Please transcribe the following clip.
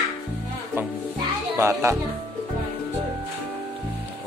Pang bata.